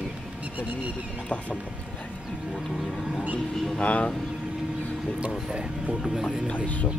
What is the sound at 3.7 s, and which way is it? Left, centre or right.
Speech, left.